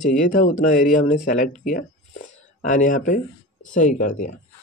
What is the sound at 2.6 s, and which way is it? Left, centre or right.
Speech, left.